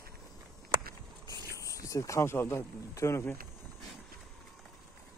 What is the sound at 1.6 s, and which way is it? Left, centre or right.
Speech, left.